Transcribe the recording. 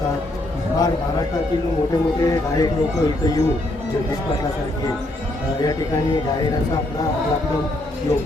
फार महाराष्ट्रातील मोठे मोठे गायक लोक इथं येऊन जगदीश पाटलासारखे या ठिकाणी गायनाचा आपलं आपलं.